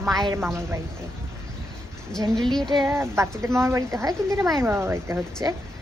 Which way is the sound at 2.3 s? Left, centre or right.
Centre.